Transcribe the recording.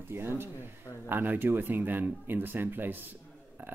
At the end. And I do a thing then in the same place.